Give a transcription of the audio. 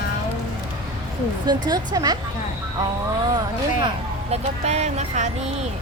คืนทึกใช่ไหม ใช่ อ๋อ นี่ค่ะ แล้วก็แป้งนะคะนี่